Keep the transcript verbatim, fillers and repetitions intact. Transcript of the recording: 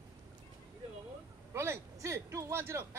Rolling three two one zero.